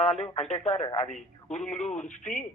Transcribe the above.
అంటే సార్ అది ఉరుములు ఉరిసి.